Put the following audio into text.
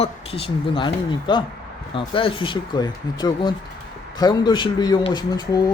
막히신 분 아니니까 빼주실 거예요. 이쪽은 다용도실로 이용하시면 좋.